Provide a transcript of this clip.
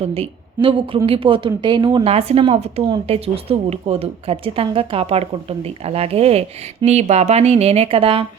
నువ్వు కృంగిపోతుంటే, నువ్వు నాశనం అవుతూ ఉంటే చూస్తూ ఊరుకోదు, ఖచ్చితంగా కాపాడుకుంటుంది. అలాగే నీ బాబాని నేనే కదా.